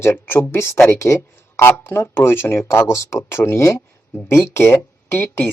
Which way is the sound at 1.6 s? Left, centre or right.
Left.